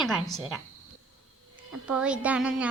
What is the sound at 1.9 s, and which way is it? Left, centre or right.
Speech, centre.